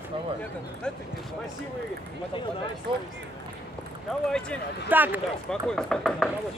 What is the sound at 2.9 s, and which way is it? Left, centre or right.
Speech, centre.